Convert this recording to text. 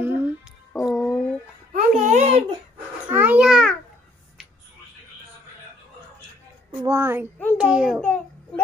O P Q 1 2.